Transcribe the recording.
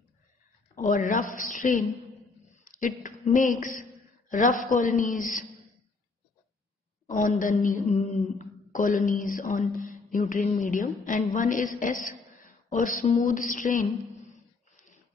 or rough strain. It makes rough colonies on the colonies on nutrient medium, and one is S or smooth strain.